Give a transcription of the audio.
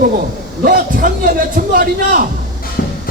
보고 너 창녀 몇 친구 아니냐?